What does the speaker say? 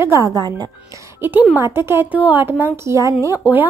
ගා ගන්න. ඉතින් මතක ඇතුව ඔයාට මං කියන්නේ ඔයා.